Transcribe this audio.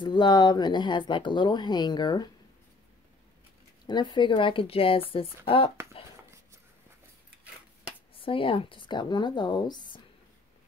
Love, and it has like a little hanger. And I figure I could jazz this up. So yeah, just got one of those.